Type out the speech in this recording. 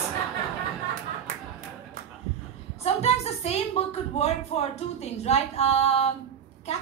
Sometimes the same book could work for two things, right?